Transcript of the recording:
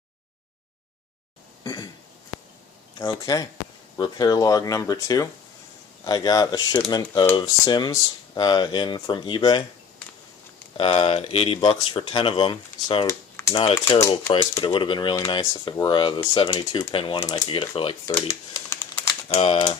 Okay, repair log number 2. I got a shipment of SIMMs in from eBay. 80 bucks for 10 of them, so not a terrible price, but it would have been really nice if it were the 72 pin one and I could get it for like 30.